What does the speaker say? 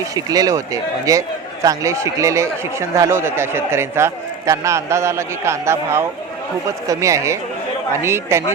शिकलेले होते, म्हणजे चांगले शिकलेले, शिक्षण झालं होतं त्या शेतकऱ्यांचा. त्यांना अंदाज आला की कांदा भाव खूपच कमी आहे आणि त्यांनी.